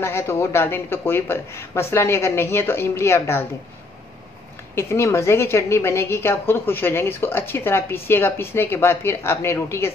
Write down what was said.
है तो वो डाल दें, नहीं तो कोई मसला नहीं, अगर नहीं है तो इमली आप डाल दें। इतनी मज़े की चटनी बनेगी कि आप खुद खुश हो जाएंगे। इसको अच्छी तरह पीसिएगा। पीसने के बाद फिर आपने रोटी के।